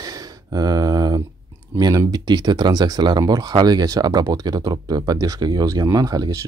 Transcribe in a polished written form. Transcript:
Meni bitta ikkita tranzaksiyalarim bor, haligacha обработка da turibdi, поддержка ga yozganman, haligacha.